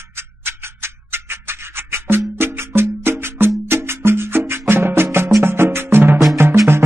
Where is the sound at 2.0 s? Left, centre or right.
Right.